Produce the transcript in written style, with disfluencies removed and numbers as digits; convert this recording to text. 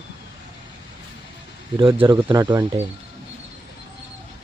ఈరోజు జరుగుతున్నటువంటి.